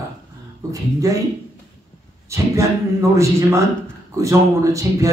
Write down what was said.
굉장히 창피한 노릇이지만 그 종업원은 창피하지.